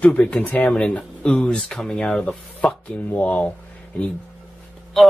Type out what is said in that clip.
Stupid contaminant ooze coming out of the fucking wall, and you.